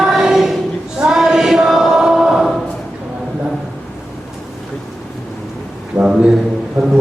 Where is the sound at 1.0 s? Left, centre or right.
Centre.